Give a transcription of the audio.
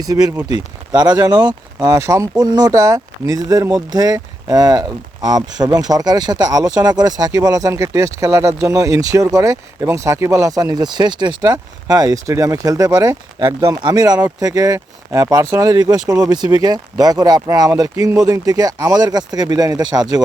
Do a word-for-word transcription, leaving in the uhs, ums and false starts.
বিসিবির প্রতি, তারা যেন সম্পূর্ণটা নিজেদের মধ্যে এবং সরকারের সাথে আলোচনা করে সাকিব আল হাসানকে টেস্ট খেলাটার জন্য ইনশিওর করে এবং সাকিব আল হাসান নিজের শেষ টেস্টটা হ্যাঁ স্টেডিয়ামে খেলতে পারে। একদম আমি রান আউট থেকে পার্সোনালি রিকোয়েস্ট করবো বিসিবিকে, দয়া করে আপনারা আমাদের কিংবদন্তিকে আমাদের কাছ থেকে বিদায় নিতে সাহায্য।